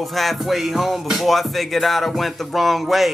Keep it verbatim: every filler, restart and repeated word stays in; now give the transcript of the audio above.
Halfway home before I figured out I went the wrong way.